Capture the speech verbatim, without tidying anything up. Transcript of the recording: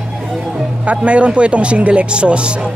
At mayroon po itong single exhaust.